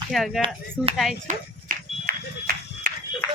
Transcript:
કે આગળ શું થાય છે.